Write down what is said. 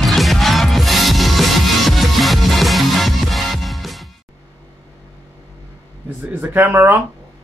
Is the camera on?